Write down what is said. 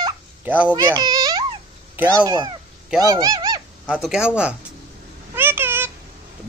क्या हो गया? क्या हुआ? क्या हुआ? हाँ तो क्या हुआ?